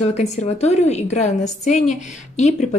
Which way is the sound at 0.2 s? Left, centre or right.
Left.